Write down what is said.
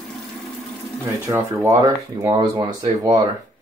All right, turn off your water. You always want to save water.